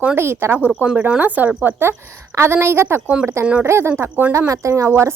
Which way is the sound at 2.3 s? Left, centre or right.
Right.